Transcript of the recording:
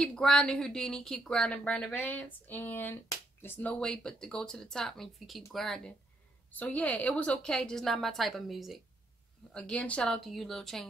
Keep grinding, Houdini. Keep grinding, Brandon Vance. And there's no way but to go to the top if you keep grinding. So yeah, it was okay. Just not my type of music. Again, shout out to you, Lil Chain.